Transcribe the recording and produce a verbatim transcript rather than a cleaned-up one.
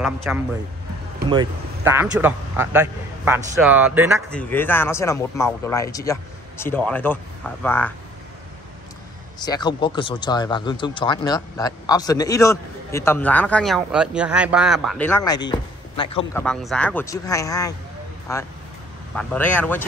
năm trăm mười tám triệu đồng. À, đây bản uh, Deluxe thì ghế da nó sẽ là một màu kiểu này chị nhá, chỉ đỏ này thôi. À, và sẽ không có cửa sổ trời và gương chống chói nữa. Đấy, option nó ít hơn thì tầm giá nó khác nhau. Đấy, như hai mươi ba bản Deluxe này thì lại không cả bằng giá của chiếc hai mươi hai. Đấy, bản Bre đúng không anh chị?